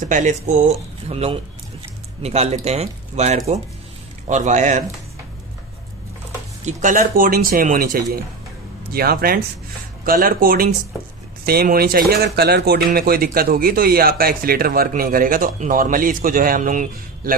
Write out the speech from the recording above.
सबसे पहले इसको हम लोग निकाल लेते हैं वायर को, और वायर की colour coding same होनी चाहिए। जी हाँ friends, colour coding same होनी चाहिए। अगर कलर कोडिंग में कोई दिक्कत होगी तो ये आपका एक्सीलेटर वर्क नहीं करेगा। तो नॉर्मली इसको जो है हम लोग